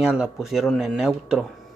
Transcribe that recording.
La pusieron en neutro.